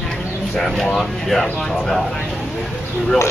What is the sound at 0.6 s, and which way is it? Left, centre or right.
Speech, centre.